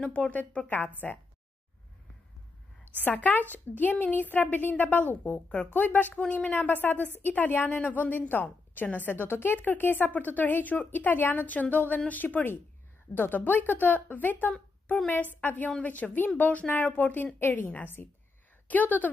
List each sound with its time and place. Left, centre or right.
0.0 s a woman's voice: left
3.0 s speech: left
3.4 s a woman's voice: right
3.8 s a woman's voice: left
9.1 s a woman's voice: left
17.4 s a woman's voice: left